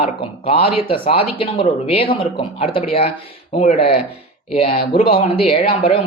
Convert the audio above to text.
இருக்கும். காரியத்தை சாதிக்கணுங்கிற ஒரு வேகம் இருக்கும். அடுத்தபடியாக உங்களோட குரு பகவான் வந்து 7ஆம் பருவம்.